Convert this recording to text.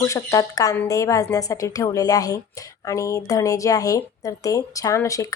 बघू शकतात कांदे भाजण्यासाठी ठेवलेले आहे आणि धणे जे आहे तर ते छान असे.